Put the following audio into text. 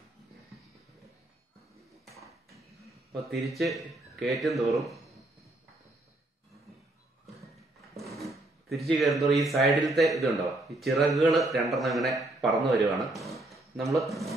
അപ്പോൾ തിരിച്ച് കയറ്റും തോറും, തിരിച്ച് കയറും തോറും ഈ സൈഡിലത്തെ ഇതുണ്ടോ, ഈ ചിറകുകൾ രണ്ടെണ്ണം ഇങ്ങനെ പറന്നു വരുവാണ്. നമ്മൾ